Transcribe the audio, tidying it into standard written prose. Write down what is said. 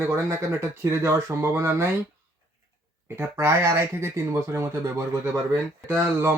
করেন না কেন, এটা ছিঁড়ে যাওয়ার সম্ভাবনা নাই। এটা প্রায় 2.5 থেকে 3 বছরের মতো ব্যবহার করতে পারবেন। এটা।